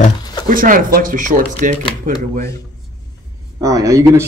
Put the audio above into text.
Quit trying to flex your short stick and put it away. All right, are you gonna?